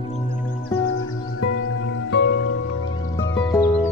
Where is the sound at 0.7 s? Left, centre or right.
Left.